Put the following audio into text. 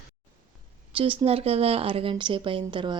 చూస్తున్నారు కదా, అరగంట సేపు అయిన తర్వాత.